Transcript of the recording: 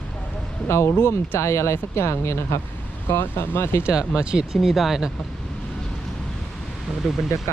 เราร่วมใจอะไรสักอย่างเนี่ยนะครับ ก็สามารถที่จะมาฉีดที่นี่ได้นะครับ มาดูบรรยากาศ